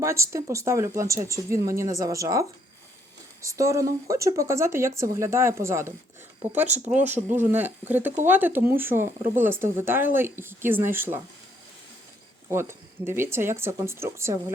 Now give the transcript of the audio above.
Бачите, поставлю планшет, щоб він мені не заважав в сторону. Хочу показати, як це виглядає позаду. По-перше, прошу дуже не критикувати, тому що робила з тих деталей, які знайшла. От, дивіться, як ця конструкція виглядає.